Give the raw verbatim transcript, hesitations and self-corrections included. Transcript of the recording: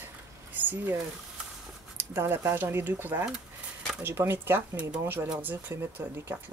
Ici, euh, dans la page, dans les deux couverts. J'ai pas mis de carte, mais bon, je vais leur dire, vous pouvez mettre des cartes là.